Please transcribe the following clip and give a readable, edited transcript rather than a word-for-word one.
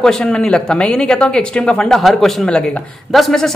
Question में नहीं लगता। मैं ये नहीं कहता हूं कि एक्सट्रीम का फंडा हर क्वेश्चन में लगेगा, 10 में से।